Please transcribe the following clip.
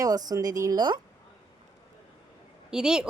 వస్తుంది దీనిలో. ఇది.